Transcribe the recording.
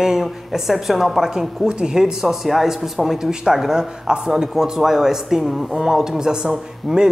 Excepcional para quem curte redes sociais, principalmente o Instagram, afinal de contas o iOS tem uma otimização melhor.